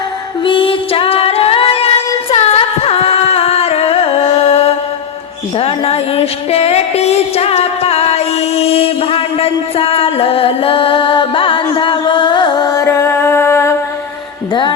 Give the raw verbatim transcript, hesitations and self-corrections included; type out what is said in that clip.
विचार यांचा फार. धन इस्टेटीच्या पायी भांडण चालल बांधावर. धन.